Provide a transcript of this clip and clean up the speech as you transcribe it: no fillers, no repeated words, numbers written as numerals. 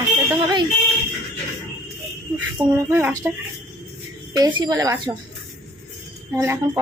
আসতে তো হবেই। কোনো রকমের বাসটা পেয়েছি বলে বাঁচো, নাহলে এখন।